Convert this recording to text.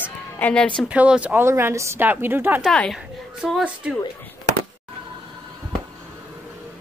And then some pillows all around us so that we do not die. So let's do it.